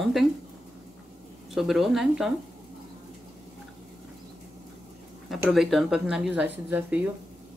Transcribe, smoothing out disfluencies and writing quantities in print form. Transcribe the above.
Ontem sobrou, né? Então, aproveitando pra finalizar esse desafio.